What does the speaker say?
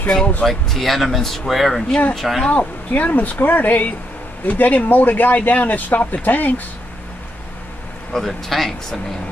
Shells. Like Tiananmen Square in China? No, Tiananmen Square, they didn't mow the guy down that stopped the tanks. Well, they're tanks. I mean,